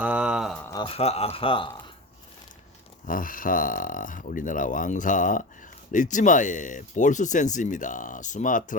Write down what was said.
아하, 아하, 아하. 우리나라 왕사 리찌마의 볼스 센스입니다. 수마트라.